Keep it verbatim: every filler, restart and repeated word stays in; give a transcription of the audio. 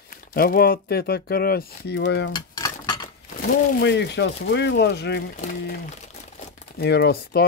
А вот это красивая. Ну, мы их сейчас выложим и, и расставим.